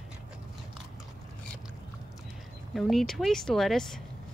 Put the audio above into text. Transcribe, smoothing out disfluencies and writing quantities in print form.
No need to waste the lettuce.